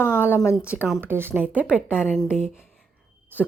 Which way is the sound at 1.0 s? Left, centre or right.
Right.